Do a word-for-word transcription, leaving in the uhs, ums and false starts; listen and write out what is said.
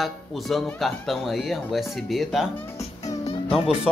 Usando o cartão aí, U S B, tá? Então vou só